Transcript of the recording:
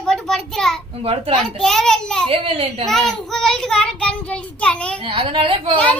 போட்டு படுத்துறா. படுத்துறான். தேவையில்லை. தேவையில்லைன்ட்டானே. நான் எங்க வீட்டுக்கு வரக்கான்னு சொல்லிட்டானே. அதனாலதான் இப்போ.